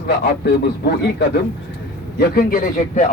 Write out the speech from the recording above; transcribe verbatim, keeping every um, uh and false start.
Attığımız bu ilk adım yakın gelecekte.